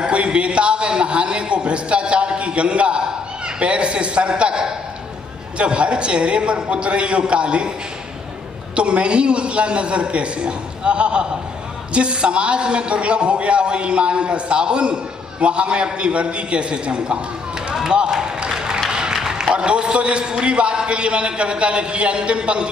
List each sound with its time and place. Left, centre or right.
0.0 s a man's voice: right
8.7 s a man's voice: right
18.5 s a sound: right
19.5 s a man's voice: right